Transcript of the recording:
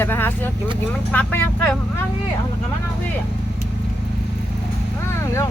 ไปหาซื้อกินมากินมันปั๊บไปยังไงมาพี่เอากลับมานั่งพี่ เดี๋ยว